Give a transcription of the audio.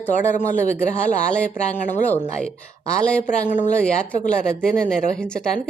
తోడరమల్లు విగ్రహాలు ఆలయ ప్రాంగణంలో ఉన్నాయి. ఆలయ ప్రాంగణంలో యాత్రికుల రద్దీని నిర్వహించడానికి.